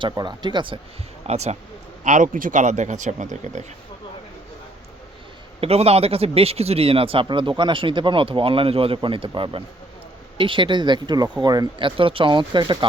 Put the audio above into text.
করা, ঠিক আছে। আচ্ছা, আরও কিছু কালার দেখাচ্ছি আপনাদেরকে, দেখেন। এগুলোর মধ্যে আমাদের কাছে বেশ কিছু ডিজাইন আছে, আপনারা দোকানে আসলে নিতে পারবেন অথবা অনলাইনে যোগাযোগ করে নিতে পারবেন। এই সেটা যদি দেখেন, একটু লক্ষ্য করেন, এতটা চমৎকার একটা।